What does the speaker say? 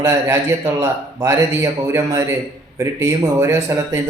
നമ്മുടെ രാജ്യത്തുള്ള ഭാരതീയ പൗരന്മാർ ഒരു ടീം ഓരോ സ്ഥലത്ത്.